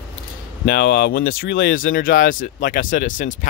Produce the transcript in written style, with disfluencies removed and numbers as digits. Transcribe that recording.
Now, when this relay is energized, like I said, it sends power.